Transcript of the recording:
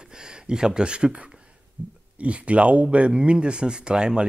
Ich habe das Stück, ich glaube, mindestens dreimal.